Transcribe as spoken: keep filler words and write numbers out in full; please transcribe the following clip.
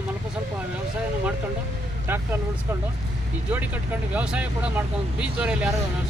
ಅಲ್ಪ ಸ್ವಲ್ಪ ವ್ಯವಸಾಯನ ಮಾಡ್ಕೊಂಡು, ಟ್ರ್ಯಾಕ್ಟ್ರಲ್ಲಿ ಉಳಿಸ್ಕೊಂಡು, ಈ ಜೋಡಿ ಕಟ್ಕೊಂಡು ವ್ಯವಸಾಯ ಕೂಡ ಮಾಡ್ಕೊಂಡು, ಬೀಜ ದೋರೆಯಲ್ಲಿ ಯಾರು.